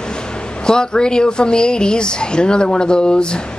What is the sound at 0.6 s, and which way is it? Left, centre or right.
Speech, left.